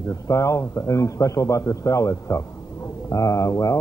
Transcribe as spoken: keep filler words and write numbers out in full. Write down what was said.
Their style, anything special about their style that's tough? Uh, well.